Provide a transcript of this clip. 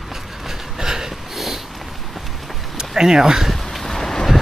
Anyhow.